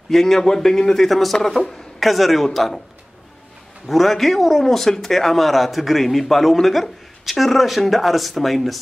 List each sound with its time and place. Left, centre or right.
0.1 s a man's voice: centre
3.8 s a man's voice: centre